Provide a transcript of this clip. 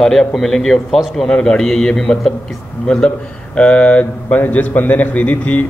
सारे आपको मिलेंगे। और फर्स्ट ओनर गाड़ी है ये भी, मतलब जिस बंदे ने ख़रीदी थी।